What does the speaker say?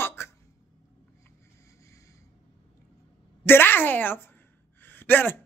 That I have that.